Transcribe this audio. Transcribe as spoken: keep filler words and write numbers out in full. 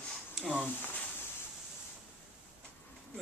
Um,